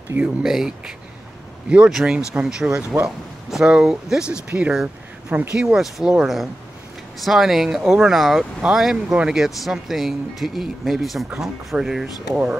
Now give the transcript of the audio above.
You make your dreams come true as well. So this is Peter from Key West, Florida, signing over and out. I'm going to get something to eat, maybe some conch fritters or